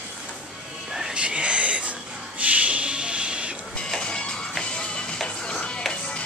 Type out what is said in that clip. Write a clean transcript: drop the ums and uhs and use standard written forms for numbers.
There she is. Shh.